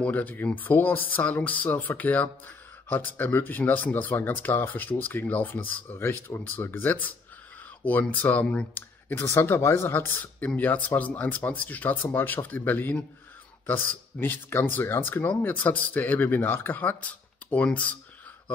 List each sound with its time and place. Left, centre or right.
0.0 s speech: left
9.1 s speech: left
14.2 s speech: left